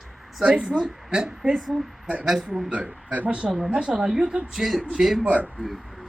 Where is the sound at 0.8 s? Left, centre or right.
Right.